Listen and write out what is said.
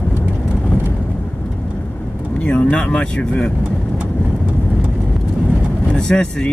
You know, not much of a necessity.